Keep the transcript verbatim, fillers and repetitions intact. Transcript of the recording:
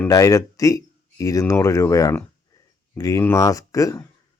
രണ്ടായിരത്തി ഇരുന്നൂറ് രൂപയാണ്. Green mask.